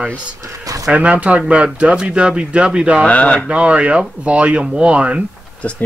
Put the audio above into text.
And I'm talking about www.Wagnaria Volume 1. Just